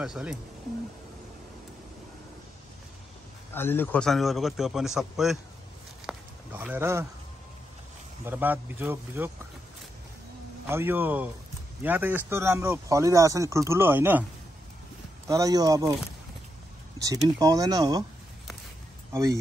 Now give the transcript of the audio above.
यसपालि अलिअलि खोर्सानी रोपेको त्यो पनि सबै ढलेर बर्बाद बिजोक बिजोक। अब यो यहाँ त यस्तो राम्रो फलिरहेछ नि ठुल्ठुलो होइन, तर यो अब छिपिन पाउँदैन हो। अब।